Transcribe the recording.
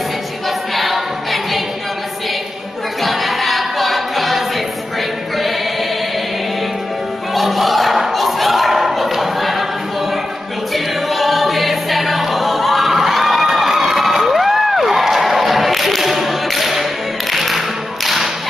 Listen to us now, and make no mistake, we're gonna have fun 'cause it's spring break. We'll pour, we'll score, we'll fall flat on the floor, we'll do all this and a whole lot more.